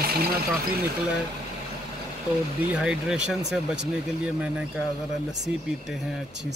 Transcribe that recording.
पसीना काफ़ी निकला है, तो डिहाइड्रेशन से बचने के लिए मैंने कहा ज़रा लस्सी पीते हैं अच्छी।